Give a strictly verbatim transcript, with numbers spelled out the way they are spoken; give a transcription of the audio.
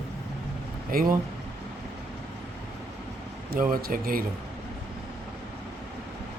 આવ્યો જો વચ્ચે ગયરો.